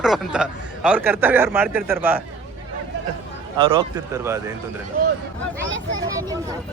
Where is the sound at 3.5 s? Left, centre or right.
Centre.